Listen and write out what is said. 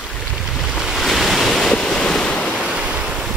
(no speech)